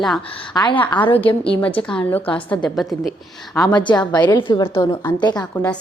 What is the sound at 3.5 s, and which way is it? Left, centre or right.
A woman's voice, centre.